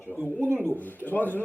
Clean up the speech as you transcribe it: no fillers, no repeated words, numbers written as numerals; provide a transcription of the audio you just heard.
그리고 오늘도 저한테.